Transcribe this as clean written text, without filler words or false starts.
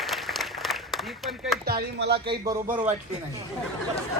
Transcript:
ही पण काही टाळी मला काही बरोबर वाटली नाही.